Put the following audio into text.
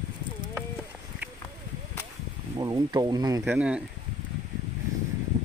Mua lún trộn thằng thế này.